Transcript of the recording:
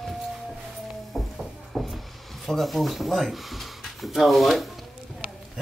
Fuck up the light. The power light.